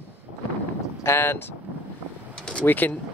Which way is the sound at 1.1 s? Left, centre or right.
Left.